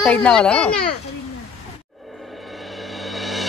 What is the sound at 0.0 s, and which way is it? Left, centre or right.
Speech, centre.